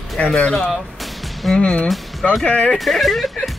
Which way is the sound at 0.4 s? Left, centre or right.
Left.